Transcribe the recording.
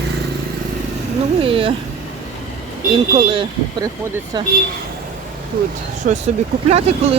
Ну і інколи приходиться тут щось собі купляти, коли